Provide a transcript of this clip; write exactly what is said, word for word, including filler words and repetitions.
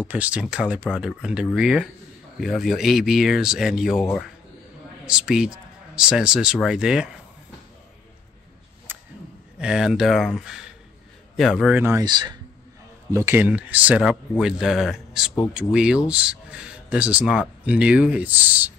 Piston caliper in the rear. You have your A B S and your speed sensors right there. And um, yeah, very nice looking setup with the spoked wheels. This is not new, it's